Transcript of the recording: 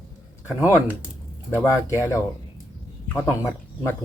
คันฮ้อนแบบว่าแกะแล้ว เขาต้องมัดถุง